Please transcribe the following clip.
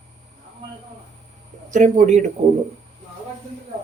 ഇത്രയും പൊടി എടുക്കുകയുള്ളൂ.